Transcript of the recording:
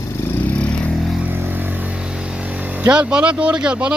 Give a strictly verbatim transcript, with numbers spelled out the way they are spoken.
Gel bana doğru gel bana.